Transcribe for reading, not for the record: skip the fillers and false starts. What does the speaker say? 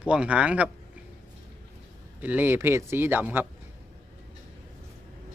พ่วงหางครับ เป็นเล่เพศสีดำครับ